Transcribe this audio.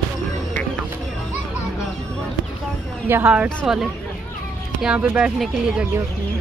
या हार्ट्स वाले, यहाँ पे बैठने के लिए जगह होती है।